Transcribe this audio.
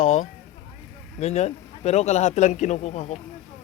Ako. Ganyan. Pero kalahati lang kinukuha ko.